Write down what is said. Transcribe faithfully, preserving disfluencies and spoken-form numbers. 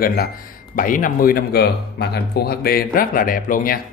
Là bảy năm mươi năm G, màn hình Full hát đê rất là đẹp luôn nha.